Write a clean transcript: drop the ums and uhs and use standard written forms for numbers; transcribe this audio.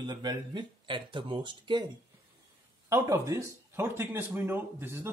Weld with at the most carry. Out of this, throat thickness we know this is the